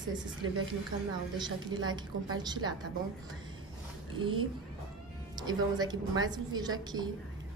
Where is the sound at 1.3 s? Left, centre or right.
Centre.